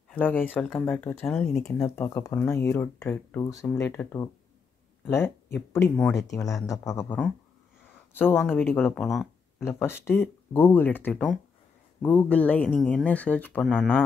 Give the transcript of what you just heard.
Hello guys, welcome back to channel. இன்றைக்கி என்ன பார்க்க போகிறோம்னா, Euro Truck 2 Simulator 2ல் எப்படி மோட் ஏற்றி விளையாடுறதா பார்க்க போகிறோம். ஸோ வாங்க வீடியோக்குள்ளே போகலாம். இதில் ஃபஸ்ட்டு கூகுள் எடுத்துக்கிட்டோம். கூகுளில் நீங்கள் என்ன சர்ச் பண்ணோன்னா